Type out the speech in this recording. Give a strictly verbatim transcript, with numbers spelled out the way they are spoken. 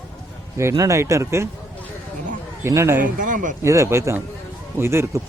இது என்னென்ன ஐட்டம் இருக்குது? என்னென்ன இதை பைத்தான் இது இருக்குது.